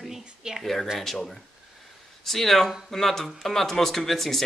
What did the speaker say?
Yeah. Yeah, her grandchildren. So, you know, I'm not the most convincing.